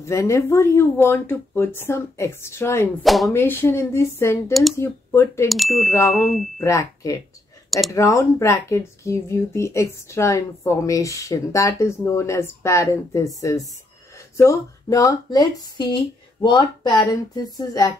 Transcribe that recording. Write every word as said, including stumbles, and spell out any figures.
Whenever you want to put some extra information in this sentence, you put into round bracket. That round brackets give you the extra information. That is known as parenthesis. So now let's see what parenthesis actually.